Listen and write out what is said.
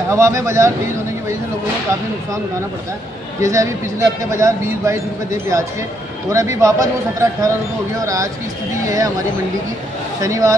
हवा में बाजार तेज़ होने की वजह से लोगों को काफ़ी नुकसान उठाना पड़ता है। जैसे अभी पिछले हफ्ते बाजार 20-22 रुपये थे प्याज के और अभी वापस वो 17-18 रुपये हो गए। और आज की स्थिति ये है हमारी मंडी की, शनिवार।